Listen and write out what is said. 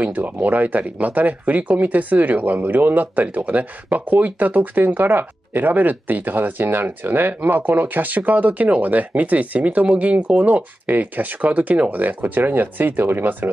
イントがもらえたり、またね、振込手数料が無料になったりとかね、こういった特典から選べるっていった形になるんですよね。このキャッシュカード機能はね、三井住友銀行のキャッシュカード機能がね、こちらにはついておりますの